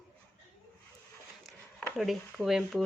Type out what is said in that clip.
ನೋಡಿ, ಕುವೆಂಪು.